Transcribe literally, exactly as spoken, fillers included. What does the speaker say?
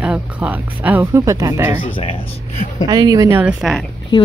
Of clocks. Oh, who put that there? Just his ass. I didn't even notice that. He